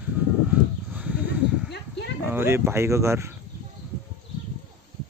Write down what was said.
और ये भाई का घर।